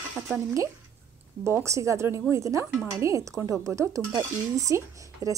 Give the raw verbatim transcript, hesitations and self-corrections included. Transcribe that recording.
ಅಥವಾ ನಿಮಗೆ ಬಾಕ್ಸಿಗಾದರೂ ನೀವು ಇದನ್ನು ಮಾಡಿ ಎತ್ಕೊಂಡು ಹೋಗ್ಬೋದು. ತುಂಬ ಈಸಿ.